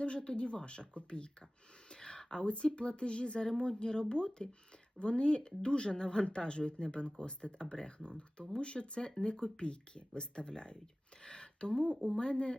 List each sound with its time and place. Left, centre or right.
0.0 s speech: left
11.2 s a sound: left
12.1 s speech: left